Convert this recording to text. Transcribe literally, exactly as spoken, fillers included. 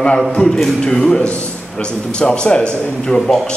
Now put into, as the President himself says, into a box.